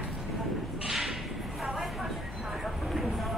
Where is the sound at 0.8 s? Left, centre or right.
Centre.